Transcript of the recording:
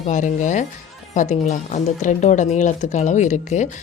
பாருங்கள், பார்த்தீங்களா, அந்த த்ரெட்டோட நீளத்துக்கு அளவு இருக்குது.